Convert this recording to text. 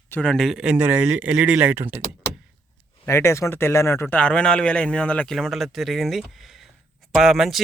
చూడండి, ఇందులో LED light ఉంటుంది. లైట్ వేసుకుంటే తెల్లనట్టు ఉంటుంది. 64,800 కిలోమీటర్లు తిరిగింది. మంచి.